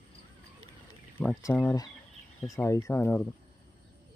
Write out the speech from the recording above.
മച്ചാമാരെ സൈസ് സാധനമായിരുന്നു.